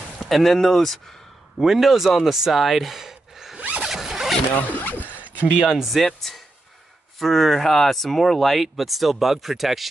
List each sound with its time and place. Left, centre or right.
0.2 s speech: centre
2.0 s speech: centre
2.3 s speech: centre
3.8 s zipper: centre
4.6 s speech: left
5.2 s a sound: right
5.6 s speech: centre
5.9 s speech: centre